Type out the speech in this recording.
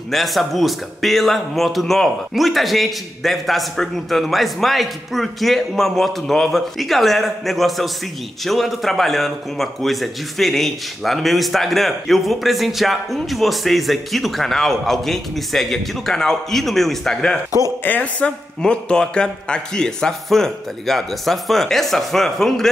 Nessa busca pela moto nova. Muita gente deve estar se perguntando, mas Mike, por que uma moto nova? E galera, o negócio é o seguinte, eu ando trabalhando com uma coisa diferente lá no meu Instagram. Eu vou presentear um de vocês aqui do canal, alguém que me segue aqui no canal e no meu Instagram, com essa motoca aqui, essa Fan, tá ligado? Essa Fan. Essa Fan foi um